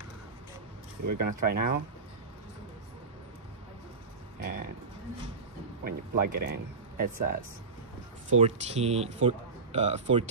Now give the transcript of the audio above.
We're gonna try now. And when you plug it in, it says 14.